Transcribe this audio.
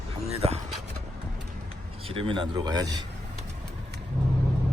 합니다. 기름이나 들어가야지.